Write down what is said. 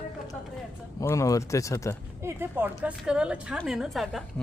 मग ना वरती छत. इथे पॉडकास्ट करायला छान आहे ना जागा.